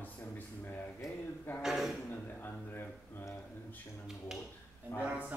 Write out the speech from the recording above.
Ist ein bisschen mehr gelb gehalten und der andere einen schönen Rot. And there are some.